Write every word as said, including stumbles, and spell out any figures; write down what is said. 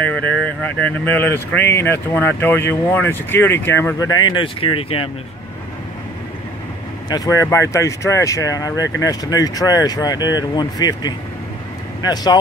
Over there, right there in the middle of the screen, that's the one I told you warning security cameras, but there ain't no security cameras. That's where everybody throws trash out. I reckon that's the new trash right there, the one fifty. That's all.